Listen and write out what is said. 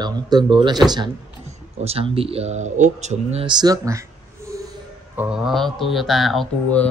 Đóng tương đối là chắc chắn, có trang bị ốp chống xước này, có Toyota Auto.